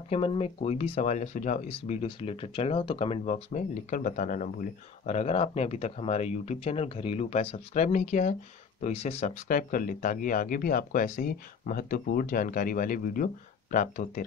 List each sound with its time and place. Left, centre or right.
0.1 s speech: left